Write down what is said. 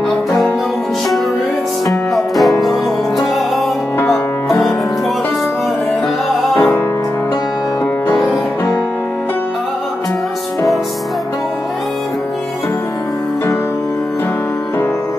I've got no insurance, I've got no job, my unemployment's running out. Yeah. I'm just one step away from you.